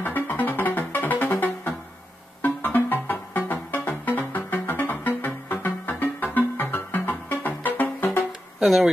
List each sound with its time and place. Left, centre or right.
0.0 s music: left
8.6 s speech: centre